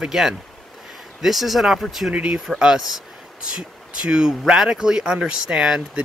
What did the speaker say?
Again. This is an opportunity for us to radically understand the